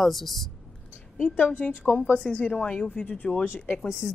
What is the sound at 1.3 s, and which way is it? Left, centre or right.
Speech, left.